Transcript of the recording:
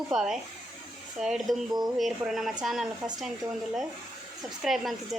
ತೂಪಾವೆ. So Ed ದುಂಬು ಏರ್ಪುರ ನಮ್ಮ channel first time ತೂವೊಂದುಲ್ಲ, subscribe ಮಂತಿಜ.